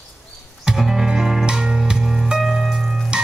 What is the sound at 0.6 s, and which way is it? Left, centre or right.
Music, centre.